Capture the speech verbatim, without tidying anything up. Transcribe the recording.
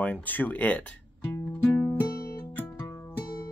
Going to it.